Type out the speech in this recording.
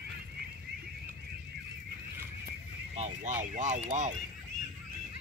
Wow, wow, wow, wow.